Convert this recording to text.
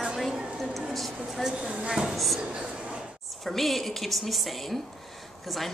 I like the beach because they're nice. For me, it keeps me sane because I